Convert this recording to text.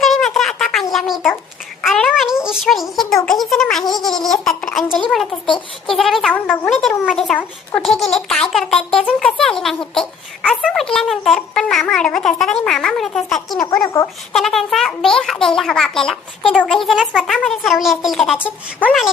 मात्र आता पाहायला मिळतं, अर्णव आणि ईश्वरी हे दोघंही जण माहेरी गेलेली असतात, पण अंजली म्हणत असते की जरा मी जाऊन बघून येते रूममध्ये जाऊन, कुठे गेलेत, काय करतायत ते, अजून कसे आले नाहीत ते. असं म्हटल्यानंतर पण मामा अडवत असतात आणि मामा म्हणत असतात की नको नको, त्यांना त्यांचा वेळ द्यायला हवा आपल्याला, ते दोघंही जण स्वतःमध्ये हरवले असतील कदाचित, म्हणून आले.